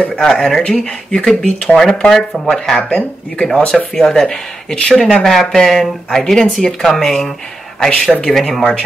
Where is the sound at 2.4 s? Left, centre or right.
Centre.